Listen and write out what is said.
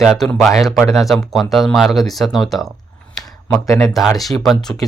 त्यातून बाहेर पडण्याचा कोणताच मार्ग दिसत नव्हता. मग त्याने धाडशी पण चुकीचा.